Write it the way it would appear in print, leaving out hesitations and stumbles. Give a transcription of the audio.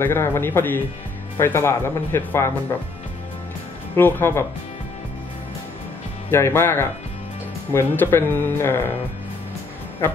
อะไรก็ได้วันนี้พอดีไปตลาดแล้วมันเห็ดฟางมันแบบ ลูกเข้าแบบ ใหญ่มากอะ่ะ เหมือนจะเป็น